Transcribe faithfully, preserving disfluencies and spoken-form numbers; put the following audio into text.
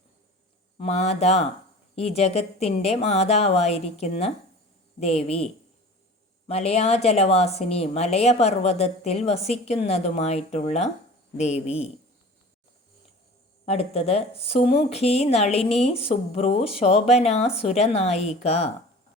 മാതാ, ഈ ജഗത്തിന്റെ മാതാവായിരിക്കുന്ന ദേവി. മലയാചലവാസിനി, മലയപർവ്വതത്തിൽ വസിക്കുന്നതുമായിട്ടുള്ള ദേവി. അടുത്തത് സുമുഖി നളിനി സുഭ്രു ശോഭനാ സുരനായിക.